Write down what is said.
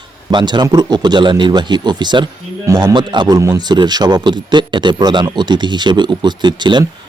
বাঞ্ছারামপুর উপজেলা নির্বাহী অফিসার মোহাম্মদ আবুল মনসুরের সভাপতিত্বে এতে প্রধান অতিথি হিসেবে উপস্থিত ছিলেন।